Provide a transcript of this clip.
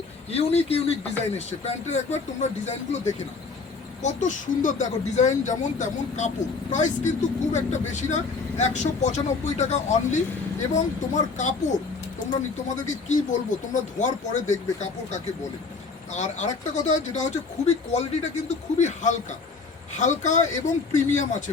Unique unique design এসছে। প্যান্টের একবার তোমরা ডিজাইনগুলো দেখে নাও, কত সুন্দর। দেখো ডিজাইন যেমন তেমন কাপড়। প্রাইস কিন্তু খুব একটা বেশি না, 195 টাকা অনলি। এবং তোমার কাপড় তোমাদেরকে কি বলবো, তোমরা ধোয়ার পরে দেখবে কাপড় কাকে বলে। আর আরেকটা কথা যেটা হচ্ছে, খুবই কোয়ালিটিটা কিন্তু খুবই হালকা হালকা এবং প্রিমিয়াম আছে।